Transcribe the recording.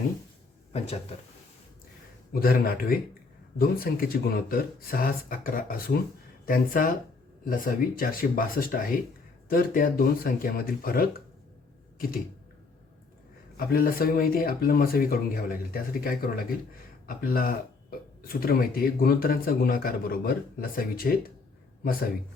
आणि 75. उदाहरण आठवे. दोन संख्येचे गुणोत्तर 6:11 असून त्यांचा लसावी 462 आहे, तर त्या दोन संख्यामधील फरक किती? आपल्याला लसावी माहिती आहे, आपल्याला मसावी काढून घ्यावं लागेल. त्यासाठी काय करावं लागेल? आपल्याला सूत्र माहिती आहे, गुणोत्तरांचा गुणाकार बरोबर लसावी छेद मसावी.